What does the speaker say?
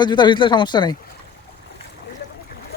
জুতা ভিজলে সমস্যা নেই।